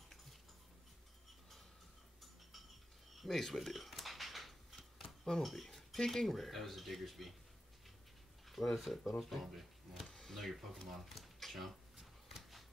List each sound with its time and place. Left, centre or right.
3.2 s shuffling cards: centre
5.2 s speech: centre
8.5 s speech: centre
11.3 s a sound: centre